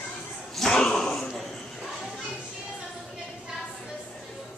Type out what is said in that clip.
No, no, no, no, no, no.